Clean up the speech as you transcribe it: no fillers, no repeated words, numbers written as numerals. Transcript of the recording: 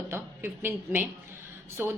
होतं 15 मे. सो.